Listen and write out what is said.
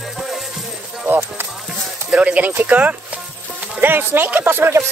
Oh, the road is getting thicker. Is there any snake? A possibility of